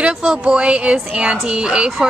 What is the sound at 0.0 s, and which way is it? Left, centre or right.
A woman's voice, centre.